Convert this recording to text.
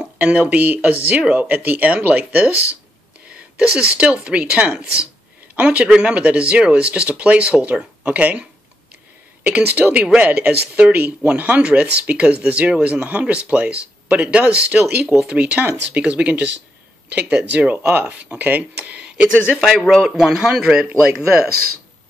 And there'll be a 0 at the end like this. This is still 3 tenths. I want you to remember that a 0 is just a placeholder, okay? It can still be read as 30 one hundredths because the 0 is in the hundredths place, but it does still equal 3 tenths because we can just take that 0 off, okay? It's as if I wrote 100 like this.